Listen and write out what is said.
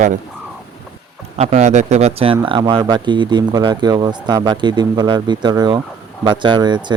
পারে। আপনারা দেখতে পাচ্ছেন আমার বাকি ডিমগুলার কি অবস্থা। বাকি ডিমগুলার ভিতরেও বাচ্চা রয়েছে।